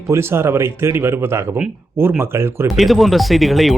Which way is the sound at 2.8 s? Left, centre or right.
Centre.